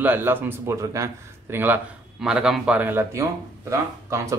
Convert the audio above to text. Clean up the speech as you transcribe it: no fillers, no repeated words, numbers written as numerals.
எல்லா சம்ஸும் போட்டிருக்கேன், சரிங்களா? மறக்காமல் பாருங்கள் எல்லாத்தையும். இப்போ தான் கான்செப்ட்.